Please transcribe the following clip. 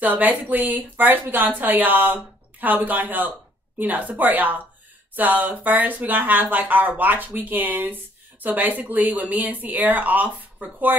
So basically, first we're gonna tell y'all how we're gonna help, you know, support y'all. So first we're gonna have like our watch weekends. So basically, when me and Sierra off recording,